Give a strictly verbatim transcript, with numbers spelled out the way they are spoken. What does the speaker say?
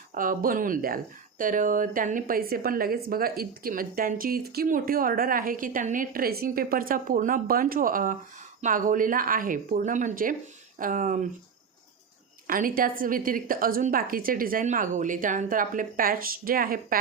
बनवून द्याल. तर त्यांनी पैसे पण लगेच बघा, इतकी त्यांची इतकी मोठी ऑर्डर आहे की त्यांनी ट्रेसिंग पेपरचा पूर्ण बंच मागवलेला आहे, पूर्ण म्हणजे. आणि त्याच व्यतिरिक्त अजून बाकीचे डिझाईन मागवले. त्यानंतर आपले पॅच जे आहे, पॅच.